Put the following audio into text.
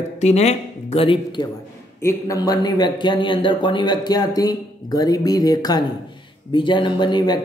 વ્યક્તિને ગરીબ કહેવાય. એક નંબરની વ્યાખ્યાની અંદર કોની વ્યાખ્યા હતી? ગરીબી રેખાની. બીજા નંબરની વ્યાખ્યા.